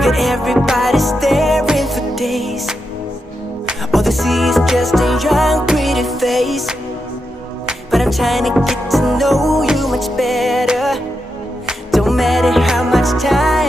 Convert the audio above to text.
Got everybody staring for days. All they see is just a young, pretty face. But I'm trying to get to know you much better. Don't matter how much time.